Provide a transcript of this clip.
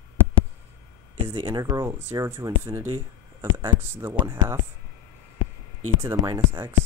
Is the integral 0 to infinity of x to the 1/2 e to the minus x.